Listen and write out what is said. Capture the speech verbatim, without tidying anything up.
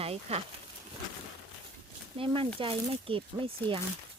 ค่ะ ไม่มั่นใจไม่เก็บไม่เสี่ยง